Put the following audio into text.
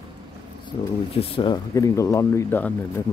So we're just getting the laundry done, and then